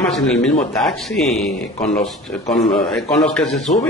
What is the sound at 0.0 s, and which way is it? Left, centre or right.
A man's voice, centre.